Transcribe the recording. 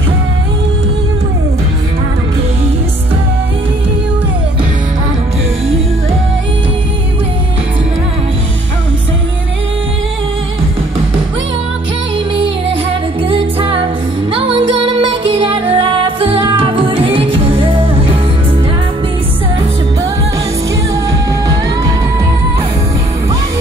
Came with, I don't care who you stay with, I don't care who you lay with tonight. All I'm saying is, we all came here to have a good time. No one gonna make it out alive. Would it kill to not be such a buzzkill?